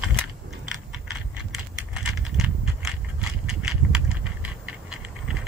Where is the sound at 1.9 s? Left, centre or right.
Centre.